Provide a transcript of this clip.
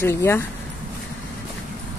Жилья.